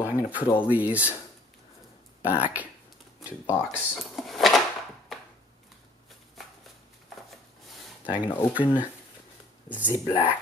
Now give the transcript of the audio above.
I'm going to put all these back to the box. Then I'm going to open the black.